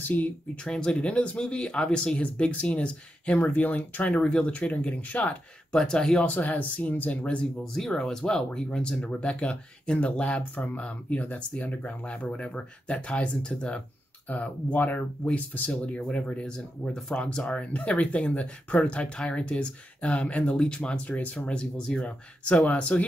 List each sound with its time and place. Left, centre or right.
0.0 s speech: left
0.7 s speech: centre
3.3 s speech: left
5.8 s speech: centre
6.2 s speech: left
8.0 s speech: centre
14.3 s speech: left
21.5 s speech: centre
22.0 s speech: left